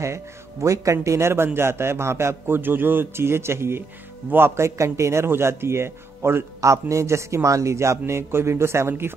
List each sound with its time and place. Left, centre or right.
0.0 s a man's voice: right
6.6 s a man's voice: right